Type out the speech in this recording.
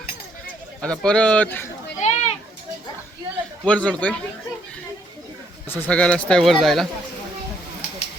आता परत वर चढतोय. असं सगळा रस्ता आहे वर जायला.